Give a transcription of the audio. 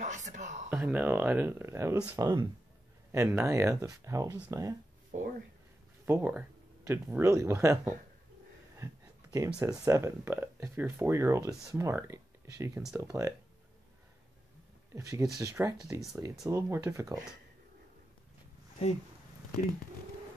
Possible. I know. I didn't. That was fun. And Naya, how old is Naya? 4. 4. Did really well. The game says 7, but if your 4-year-old is smart, she can still play. If she gets distracted easily, it's a little more difficult. Hey, kitty.